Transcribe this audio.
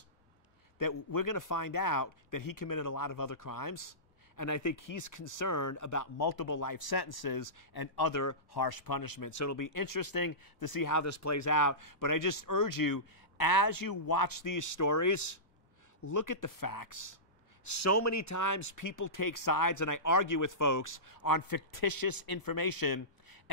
That we're going to find out that he committed a lot of other crimes. And I think he's concerned about multiple life sentences and other harsh punishments. So it'll be interesting to see how this plays out. But I just urge you, as you watch these stories, look at the facts. So many times people take sides, and I argue with folks on fictitious information.